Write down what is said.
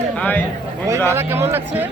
High. বইমেলা কেমন লাগছে?